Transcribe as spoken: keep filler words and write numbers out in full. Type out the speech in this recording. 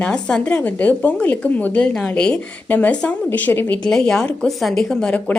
சந்திரா வந்து பொங்கலுக்கு முதல் நாளே நம்ம சாமுண்டீஸ்வரி வீட்டில் யாருக்கும் சந்தேகம் வரக்கூடாது.